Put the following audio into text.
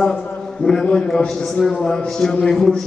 Мене донька ощасливила ще одною внучкою.